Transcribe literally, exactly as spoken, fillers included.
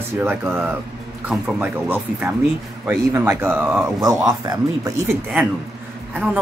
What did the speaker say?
You're like a come from like a wealthy family or even like a, a well-off family. But even then, I don't know.